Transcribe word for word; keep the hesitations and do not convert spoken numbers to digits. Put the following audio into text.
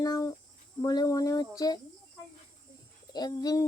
না বলে মনে হচ্ছে। একদিন।